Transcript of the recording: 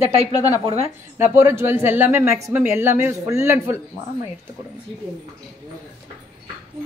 டைப்பில் தான் நான் போடுவேன். நான் போகிற ஜுவல்ஸ் எல்லாமே மேக்ஸிமம் எல்லாமே full and full. மாமா எடுத்து கொடுங்க.